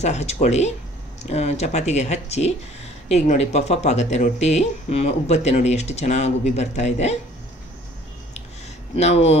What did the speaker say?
ಸಹ ಹಚ್ಕೊಳ್ಳಿ, ಚಪಾತಿಗೆ ಹಚ್ಚಿ. ಈಗ ನೋಡಿ ಪಫಪ್ ಆಗುತ್ತೆ ರೊಟ್ಟಿ, ಉಬ್ಬತ್ತೆ ನೋಡಿ ಎಷ್ಟು ಚೆನ್ನಾಗಿ ಉಬ್ಬಿ ಬರ್ತಾಯಿದೆ. ನಾವು.